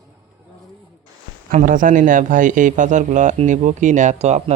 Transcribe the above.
আমরা জানি না ভাই এই বাজারগুলো নিব কি না, তো আপনার।